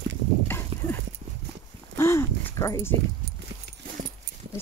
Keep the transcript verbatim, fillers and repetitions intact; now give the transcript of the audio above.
It's crazy.